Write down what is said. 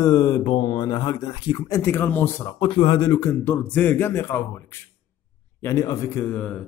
Bon، أنا هكذا نحكي لكم intégralement صرا. قلت له هذا لو كان دور الجزائر كاع ما يقراوهولكش، يعني avec.